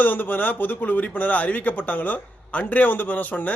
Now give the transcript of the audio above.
வந்து பார்த்தீங்கன்னா பொதுக்குழு உறுப்பினராக அறிவிக்கப்பட்டாங்களோ அன்றே வந்து பார்த்தீங்கன்னா சொன்னேன்.